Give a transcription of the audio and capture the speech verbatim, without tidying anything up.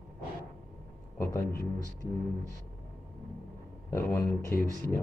Contact Justice. I don't want K F C.